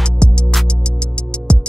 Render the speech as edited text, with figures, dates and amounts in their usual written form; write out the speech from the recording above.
(no speech)